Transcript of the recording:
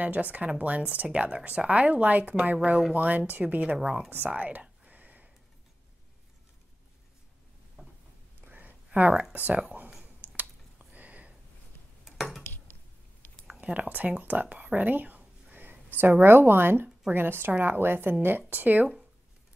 It just kind of blends together. So I like my row one to be the wrong side. All right, so get all tangled up already. So row one, we're going to start out with a knit two.